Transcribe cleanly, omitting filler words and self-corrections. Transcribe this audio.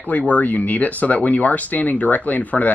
Where you need it, so that when you are standing directly in front of that